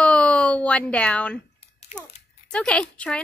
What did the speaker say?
One down. It's okay. Try.